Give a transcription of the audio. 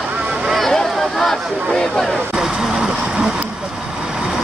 Это наши выборы!